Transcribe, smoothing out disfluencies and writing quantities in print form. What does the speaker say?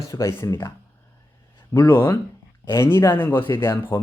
수가 있습니다. 물론 n이라는 것에 대한 범위.